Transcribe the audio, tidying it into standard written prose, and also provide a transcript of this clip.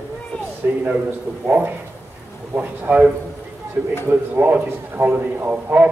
Of sea known as the Wash. The Wash is home to England's largest colony of harbour.